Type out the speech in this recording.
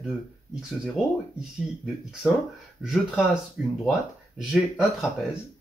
De x0, ici de x1, je trace une droite, j'ai un trapèze.